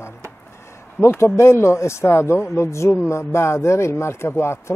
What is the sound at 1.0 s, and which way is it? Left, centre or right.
A man's voice, left.